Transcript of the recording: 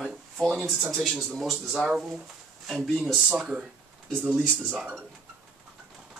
Right? Falling into temptation is the most desirable, and being a sucker is the least desirable.